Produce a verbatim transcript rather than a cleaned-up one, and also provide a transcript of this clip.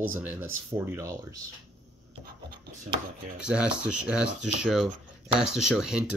Holes in it, and that's forty dollars. Sounds like a Because it has to sh- it has to show it has to show hint.